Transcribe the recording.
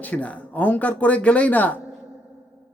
না, অহংকার করে গেলেই না।